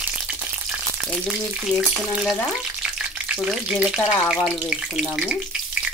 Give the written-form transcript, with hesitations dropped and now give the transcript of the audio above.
ఎండుమిర్చి వేసుకున్నాం కదా, ఇప్పుడు జీలకర్ర ఆవాలు వేసుకుందాము.